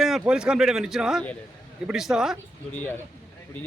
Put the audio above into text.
Police complaint ఏమైనా ఇచ్చినావా? ఇప్పుడు ఇస్తావా? ఇప్పుడు ఇవ్వాలి. ఇప్పుడు.